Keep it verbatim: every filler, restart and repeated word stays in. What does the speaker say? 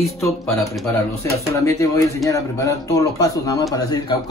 Listo para prepararlo. O sea, solamente voy a enseñar a preparar todos los pasos nada más para hacer el caucau.